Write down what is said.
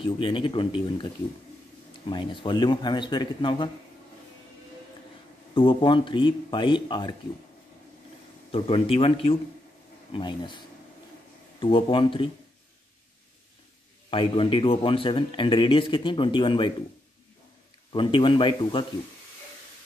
Cube यानी कि 21 का cube minus volume of hemisphere कितना होगा 2/3 पाई are cube, तो 21 cube minus 2/3 pi 22/7 and radius कितनी 21/2, 21/2 का क्यूब।